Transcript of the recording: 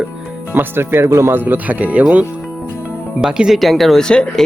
Master পেয়ারগুলো মাছগুলো থাকে। এবং বাকি যে ট্যাঙ্কটা রয়েছে,